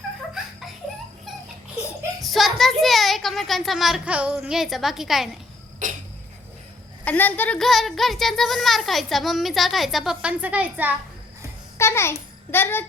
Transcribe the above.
स्वतःच एकामेकांचा मार खाऊन घ्यायचा, बाकी काय नाही. आणि नंतर घरच्यांचा पण मार खायचा, मम्मीचा खायचा, पप्पांचा खायचा का नाही दररोज.